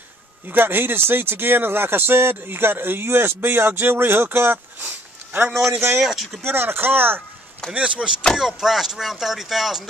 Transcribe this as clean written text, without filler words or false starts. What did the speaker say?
You've got heated seats again, and like I said, you got a USB auxiliary hookup. I don't know anything else you can put on a car, and this one's still priced around $30,000.